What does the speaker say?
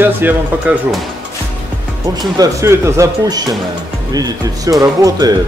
Сейчас я вам покажу. В общем-то, все это запущено. Видите, все работает.